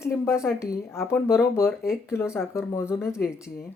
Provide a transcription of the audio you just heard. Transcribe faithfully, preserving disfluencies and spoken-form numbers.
लिंबासाठी आपण बरोबर एक किलो साखर मोजूनच घ्यायची आहे.